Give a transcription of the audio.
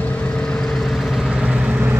(no speech)